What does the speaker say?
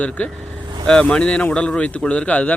மனித இனம் உடலுறவு வைத்துக் கொள்வதற்கு அதுதான்.